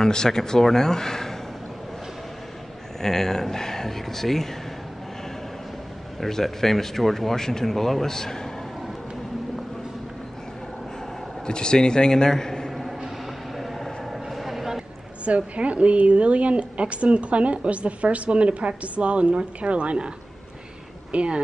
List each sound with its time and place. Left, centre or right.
0.0 s speech: centre
3.0 s speech: centre
6.2 s speech: centre
11.4 s a man's voice: left
13.6 s a sound: centre
15.2 s a woman's voice: right
21.1 s speech: right